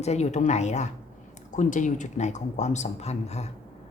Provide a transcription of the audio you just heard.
จะอยู่ตรงไหนล่ะ คุณจะอยู่จุดไหนของความสัมพันธ์คะ?